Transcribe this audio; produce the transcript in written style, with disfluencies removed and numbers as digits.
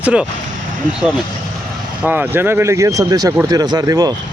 ಹೆಸರು? ಸ್ವಾಮಿ. ಹಾಂ, ಜನಗಳಿಗೆ ಏನು ಸಂದೇಶ ಕೊಡ್ತೀರಾ ಸರ್ ನೀವು?